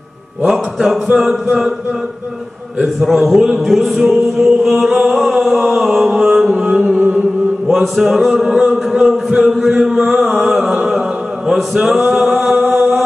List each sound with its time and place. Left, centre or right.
0.4 s music: centre
2.8 s a man's voice: centre
3.5 s music: centre
5.7 s a sound: centre
6.1 s music: centre
7.6 s mantra: centre
8.3 s music: centre
10.4 s a capella: centre